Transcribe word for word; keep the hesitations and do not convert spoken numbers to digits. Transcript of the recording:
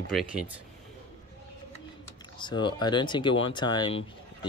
Break it. So I don't think a one time.